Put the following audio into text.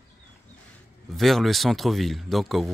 vers le centre-ville. Donc vous